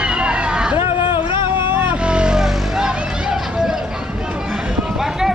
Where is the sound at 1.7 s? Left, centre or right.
Right.